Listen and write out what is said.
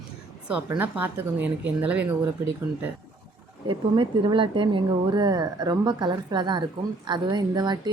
So அப்படின்னா பார்த்துக்கோங்க எனக்கு எந்தளவு எங்கள் ஊரை பிடிக்கும்ன்ட்டு. எப்போவுமே திருவிழா டைம் எங்கள் ஊர் ரொம்ப கலர்ஃபுல்லாக தான் இருக்கும். அதுவும் இந்த வாட்டி.